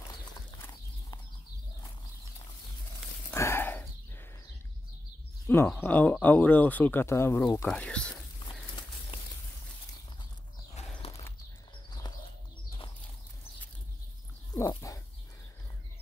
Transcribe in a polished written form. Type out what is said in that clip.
No, Aureosulcata Aureocalius. No.